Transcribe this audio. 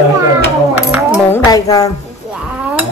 Muỗng đây con.